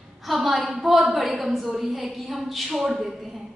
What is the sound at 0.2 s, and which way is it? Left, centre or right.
A woman's voice, centre.